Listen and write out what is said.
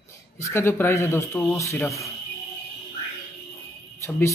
इसका जो प्राइस है दोस्तों वो सिर्फ 26।